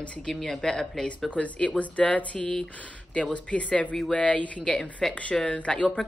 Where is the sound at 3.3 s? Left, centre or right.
Left.